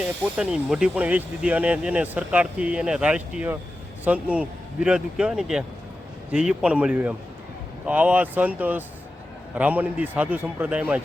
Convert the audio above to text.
પોતાની મઢી પણ વેચી દીધી અને એને સરકારથી એને રાષ્ટ્રીય સંતનું બિરાદું કહેવાય ને કે જે એ પણ મળ્યું એમ. તો આવા સંત રામાનંદી સાધુ સંપ્રદાયમાં.